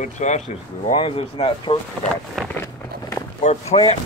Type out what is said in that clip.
Good sausage, as long as it's not turkey sausage. Or plant.